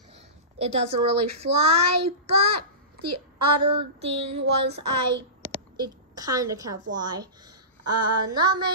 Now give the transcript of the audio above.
It doesn't really fly, but the other thing was it kind of can fly. Not many.